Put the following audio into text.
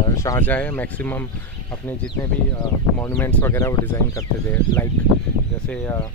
शाहजहाँ है मैक्सिमम अपने जितने भी मॉन्यूमेंट्स वगैरह वो डिज़ाइन करते थे, लाइक जैसे।